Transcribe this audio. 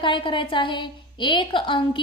काय करायचं आहे? एक अंकी.